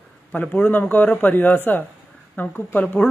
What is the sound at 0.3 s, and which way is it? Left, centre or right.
Speech, centre.